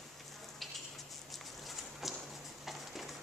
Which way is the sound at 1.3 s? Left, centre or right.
Centre.